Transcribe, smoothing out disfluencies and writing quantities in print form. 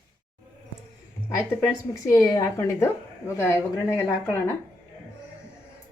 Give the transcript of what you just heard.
ಆಯಿತು friends, mixie ಹಾಕ್ಕೊಂಡಿದ್ದು. ಇವಾಗ ಒಗ್ಗರಣೆಗೆಲ್ಲ ಹಾಕೊಳ್ಳೋಣ.